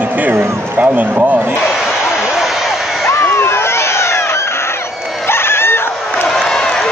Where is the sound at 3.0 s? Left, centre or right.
Left.